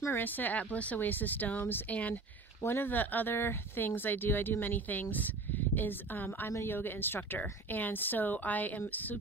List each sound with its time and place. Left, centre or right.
0.0 s speech: left